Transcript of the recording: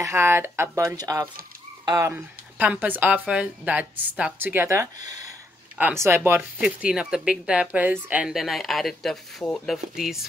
I had a bunch of Pampers offer that stuck together. So I bought 15 of the big diapers, and then I added these.